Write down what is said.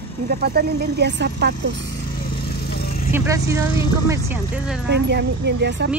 Mi papá también vendía zapatos. Siempre ha sido bien comerciante, ¿verdad? Vendía zapatos.